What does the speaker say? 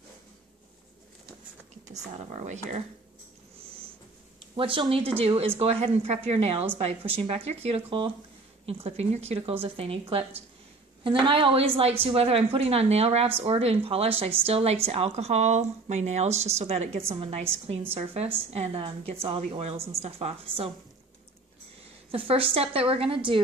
Get this out of our way here. What you'll need to do is go ahead and prep your nails by pushing back your cuticle and clipping your cuticles if they need clipped. And then I always like to, whether I'm putting on nail wraps or doing polish, I still like to alcohol my nails just so that it gets them a nice clean surface and gets all the oils and stuff off. So the first step that we're going to do